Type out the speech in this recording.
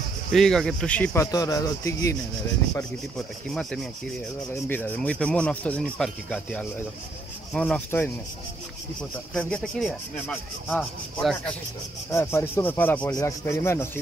Πήγα και τους είπα τώρα εδώ τι γίνεται, δεν υπάρχει τίποτα. Κοιμάται μια κυρία εδώ, αλλά δεν πειράζει. Μου είπε μόνο αυτό, δεν υπάρχει κάτι άλλο εδώ. Μόνο αυτό είναι. Τίποτα. Φεύγετε, κυρία; Ναι, μάλιστα. Α, εντάξει. Ευχαριστούμε πάρα πολύ. Εντάξει, περιμένω.